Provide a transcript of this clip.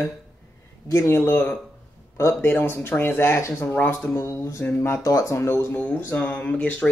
Giving you a little update on some transactions, some roster moves, and my thoughts on those moves. I'm gonna get straight